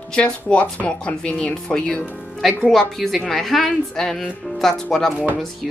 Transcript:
Just what's more convenient for you. I grew up using my hands and that's what I'm always using.